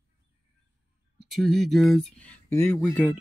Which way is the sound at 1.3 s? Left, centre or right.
Centre.